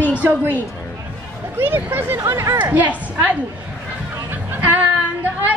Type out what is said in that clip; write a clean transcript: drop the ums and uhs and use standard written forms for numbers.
Being so green. The greenest person on earth. Yes, I do. And I